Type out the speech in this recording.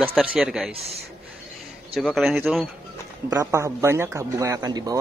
Tersier guys. Coba kalian hitung berapa banyakkah bunga yang akan dibawa.